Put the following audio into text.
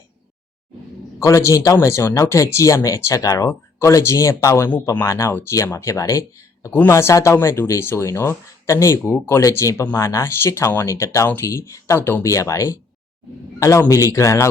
ကော်လာဂျင်သောက်မယ်ဆိုရင်နောက်ထပ်ကြည့်ရမယ့်အချက်ကတော့ကော်လာဂျင်ရဲ့ပါဝင်မှုပမာဏကိုကြည့်ရမှာဖြစ်ပါတယ်။အခုမှစားသောက်မဲ့သူတွေဆိုရင်တော့တစ်နေ့ကိုကော်လာဂျင်ပမာဏ8000ကနေ1000ထိသောက်သုံးပေးရပါတယ်။အဲ့လောက်မီလီဂရမ်လောက်။